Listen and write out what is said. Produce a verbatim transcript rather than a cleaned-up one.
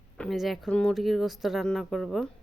এই যে এখন মুরগির গোস্ত রান্না করব।